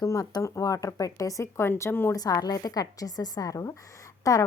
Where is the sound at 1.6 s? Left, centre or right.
Left.